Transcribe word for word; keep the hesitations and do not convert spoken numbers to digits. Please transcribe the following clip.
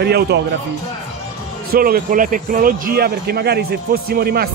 Gli autografi. Solo che con la tecnologia, perché magari se fossimo rimasti